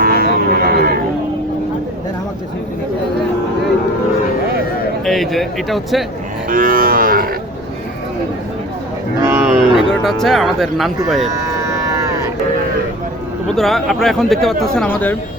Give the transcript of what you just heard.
এই যে এটা হচ্ছে, এই গরুটা হচ্ছে আমাদের নান্টু ভাইয়ের। তো বন্ধুরা, আপনারা এখন দেখতে পাচ্ছেন আমাদের